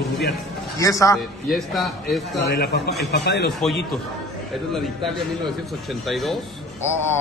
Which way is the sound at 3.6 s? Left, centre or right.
Centre.